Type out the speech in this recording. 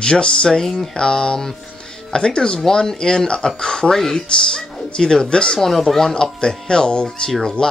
Just saying. I think there's one in a crate. It's either this one or the one up the hill to your left.